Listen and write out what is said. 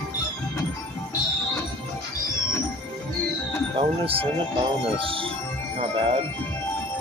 Bonus and a bonus. Not bad.